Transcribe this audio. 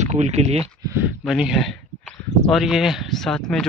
School के लिए बनी है। और ये साथ में जो।